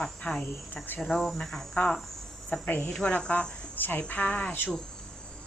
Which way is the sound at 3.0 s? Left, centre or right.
Left.